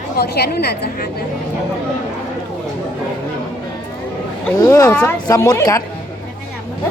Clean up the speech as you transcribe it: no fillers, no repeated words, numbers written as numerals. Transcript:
ขอแขนหนูน่าจะหักนะ เออสมดกัด